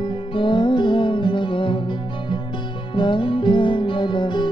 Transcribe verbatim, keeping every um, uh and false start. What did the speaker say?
La la la la la la la.